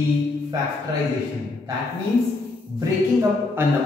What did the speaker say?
Factorization, that means breaking up a number.